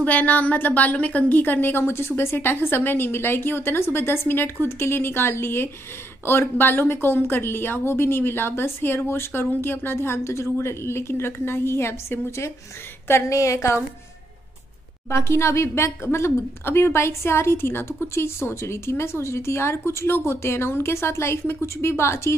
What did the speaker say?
सुबह ना मतलब बालों में कंघी करने का मुझे सुबह से टाइम समय नहीं मिला है कि होता है ना सुबह 10 मिनट खुद के लिए निकाल लिए और बालों में कोम कर लिया, वो भी नहीं मिला। बस हेयर वॉश करूँगी, अपना ध्यान तो ज़रूर लेकिन रखना ही है, अब से मुझे करने हैं काम। बाकी ना अभी मैं बाइक से आ रही थी ना तो कुछ चीज़ सोच रही थी, मैं सोच रही थी यार कुछ लोग होते हैं ना उनके साथ लाइफ में कुछ भी चीज़।